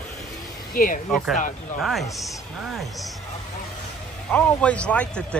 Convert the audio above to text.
Yeah, Okay. Stock. Nice, nice. I always liked it.